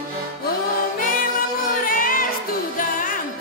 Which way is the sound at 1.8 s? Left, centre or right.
Left.